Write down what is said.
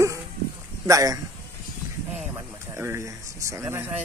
Enggak ya? Eman, Mas. Oh iya, Karena saya.